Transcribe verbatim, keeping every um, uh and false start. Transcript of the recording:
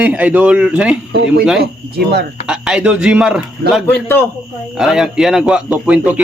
Idol, sini? two point two. Jimar. I- Idol Jimar Vlog. two point two. Ara yan, yan ang kuha, two point two.